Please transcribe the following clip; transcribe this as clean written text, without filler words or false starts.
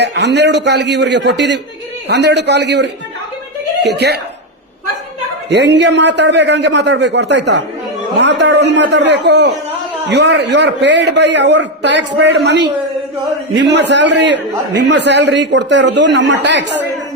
12 ಕಾಲ್ಗೆ ಇವರಿಗೆ ಕೊಟ್ಟಿದ್ದೀವಿ. 12 ಕಾಲ್ಗೆ ಇವರಿಗೆ ಹೆಂಗೆ ಮಾತಾಡ್ಬೇಕು ಹಂಗೆ ಮಾತಾಡ್ಬೇಕು, ಅರ್ಥ ಆಯ್ತಾ? ಮಾತಾಡೋದು ಮಾತಾಡ್ಬೇಕು. You are paid by our tax paid money. ನಿಮ್ಮ ಸ್ಯಾಲರಿ ಕೊಡ್ತಾ ಇರೋದು ನಮ್ಮ ಟ್ಯಾಕ್ಸ್.